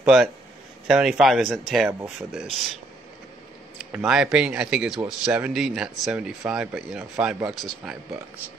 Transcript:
But 75 isn't terrible for this. In my opinion, I think it's worth 70, not 75, but you know, $5 is $5.